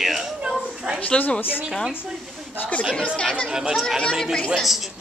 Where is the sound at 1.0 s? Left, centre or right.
Left.